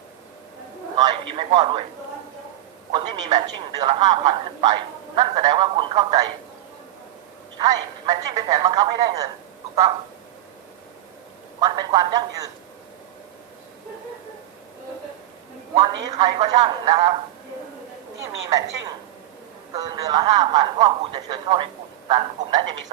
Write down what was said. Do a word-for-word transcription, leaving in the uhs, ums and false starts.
หน่อยพิมพ์ให้พ่อด้วย คนที่มี matching เดือนละห้าพันขึ้นไป นั่นแสดงว่าคุณเข้าใจ ใช่ matching เป็นแผนบังคับให้ได้เงิน ถูกต้อง มันเป็นความยั่งยืน วันนี้ใครก็ช่างนะครับ ที่มี matching เกินเดือนละห้าพันพ่อครูจะเชิญเข้าในกลุ่มนั้น กลุ่มนั้นจะมี